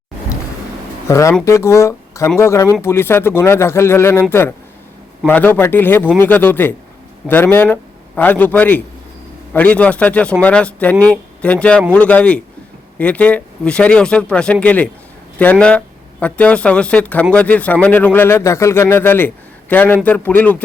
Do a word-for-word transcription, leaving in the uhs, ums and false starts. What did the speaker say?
रामटेक व खामगाव ग्रामीण पोलिसात गुन्हा दाखल झाल्यानंतर माधव पाटील हे भूमिगत होते. दरम्यान आज दुपारी अडीच वाजताच्या सुमारास त्यांनी त्यांच्या मूळ गावी येथे विषारी औषध प्राशन केले. त्यांना अत्यवस्थ अवस्थेत खामगावातील सामान्य रुग्णालयात दाखल करण्यात आले. त्यानंतर पुढील उपचार.